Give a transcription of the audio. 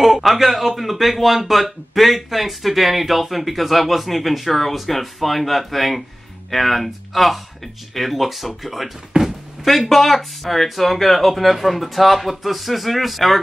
I'm gonna open the big one, but big thanks to Danny Dolphin because I wasn't even sure I was gonna find that thing, and it looks so good. Big box! Alright, so I'm gonna open it from the top with the scissors, and we're